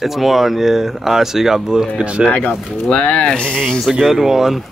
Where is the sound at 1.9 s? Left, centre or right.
Right.